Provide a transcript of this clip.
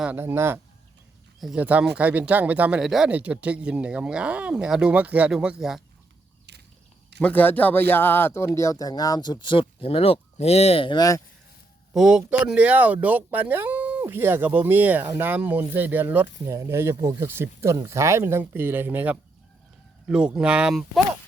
ด้านหน้า อยากจะทำใครเป็นช่างไปทำอะไรเด้อในจุดเช็คอินเนี่ยงามๆเนี่ยเอาดูมะเขือดูมะเขือ มะเขือเจ้าพระยาต้นเดียวแต่งามสุดๆ เห็นไหมลูกนี่เห็นไหม ปลูกต้นเดียว ดกปันยังเพียกับบ่มีเอาน้ำมูลไส้เดือนลดเนี่ยเดี๋ยวจะปลูกสัก10 ต้นขายมันทั้งปีเลยเห็นไหมครับ ลูกงามโป๊ะ